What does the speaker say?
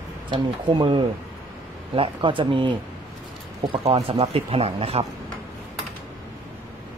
จะมีคู่มือ และก็จะมี อุปกรณ์สำหรับติดผนังนะครับ